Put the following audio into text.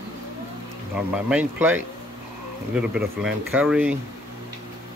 And on my main plate, a little bit of lamb curry.